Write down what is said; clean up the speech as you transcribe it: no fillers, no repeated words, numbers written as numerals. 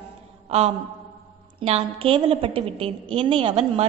ஆம், நான் கேவலப்பட்டு விட்டேன். என்னை அவன்.